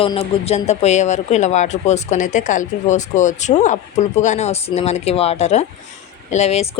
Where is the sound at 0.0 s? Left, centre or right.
Left.